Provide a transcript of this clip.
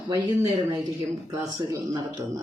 വൈകുന്നേരമായിരിക്കും ക്ലാസ്സുകൾ നടത്തുന്നത്.